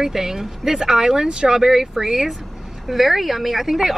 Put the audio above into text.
Everything. This Island Strawberry Freeze, very yummy. I think they